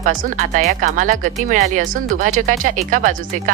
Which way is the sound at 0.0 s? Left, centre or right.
Right.